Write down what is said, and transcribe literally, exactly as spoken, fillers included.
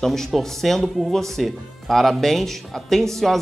Estamos torcendo por você. Parabéns, atenciosamente.